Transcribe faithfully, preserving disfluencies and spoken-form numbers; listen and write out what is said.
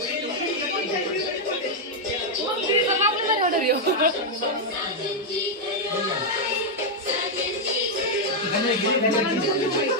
मग बापले भारी ऑर्डर येऊ.